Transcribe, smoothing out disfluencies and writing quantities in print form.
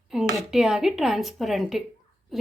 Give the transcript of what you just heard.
ಹಿಂಗೆ ಗಟ್ಟಿಯಾಗಿ ಟ್ರಾನ್ಸ್ಪರೆಂಟ್.